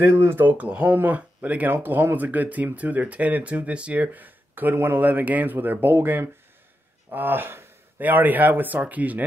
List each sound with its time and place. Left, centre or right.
0.0 s speech: right